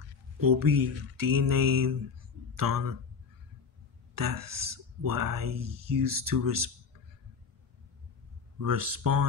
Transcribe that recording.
Obi, D name Don. That's what I used to respond.